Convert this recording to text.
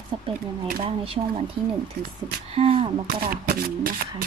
จะเป็นยังไงบ้างในช่วงวันที่ 1 ถึง 15 มกราคมนี้นะคะ